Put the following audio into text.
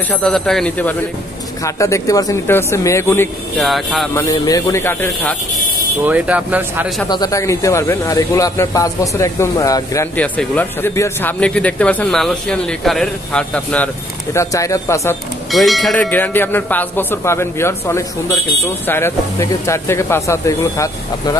7,500 টাকা নিতে পারবেন। খাটটা দেখতে পাচ্ছেন, এটা হচ্ছে মেহগনি, মানে মেহগনি কাঠের খাট। তো এটা আপনার 7,500 টাকা নিতে পারবেন। আর এগুলো আপনার 5 বছর একদম গ্যারান্টি আছে এগুলার সাথে। বিয়ার সামনে একটি দেখতে পাচ্ছেন মালয়েশিয়ান লেকারের খাট, আপনার এটা 4 হাত 5 হাত। তো এই খাটের গ্যারান্টি আপনার 5 বছর পাবেন ভিউয়ার্স। অনেক সুন্দর কিন্তু, 4 হাত থেকে 4 থেকে 5 হাত এগুলো খাট আপনারা।